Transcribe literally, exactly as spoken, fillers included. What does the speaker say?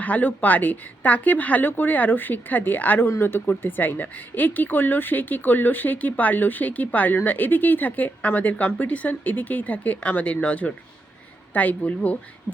ভালো পারে তাকে ভালো করে আরও শিক্ষা দিয়ে আরও উন্নত করতে চাই না। এ কী করলো, সে কী করলো, সে কী পারলো, সে কী পারলো না, এদিকেই থাকে আমাদের কম্পিটিশান, এদিকেই থাকে আমাদের নজর। তাই বলবো।